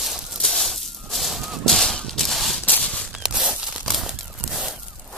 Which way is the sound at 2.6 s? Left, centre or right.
Left.